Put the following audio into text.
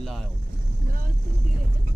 गावात पण पीर आहे का?